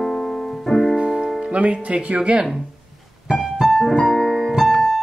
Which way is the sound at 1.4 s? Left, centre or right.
Right.